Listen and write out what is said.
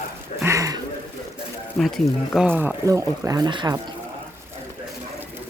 มาถึงก็โล่งอกแล้วนะครับ